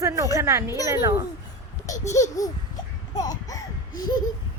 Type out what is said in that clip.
สนุกขนาดนี้เลยเหรอ?